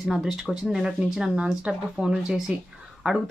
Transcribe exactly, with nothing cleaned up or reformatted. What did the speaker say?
నా దృష్టికి వచ్చింది. నిన్నటి నుంచి నన్ను నాన్ స్టాప్గా ఫోన్లు చేసి అడుగుతూ.